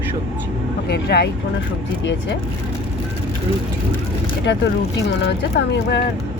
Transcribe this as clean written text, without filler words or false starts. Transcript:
সবজি। ওকে, ড্রাই কোনো সবজি দিয়েছে। রুটি। এটা তো রুটি মনে হচ্ছে, তো আমি এবার।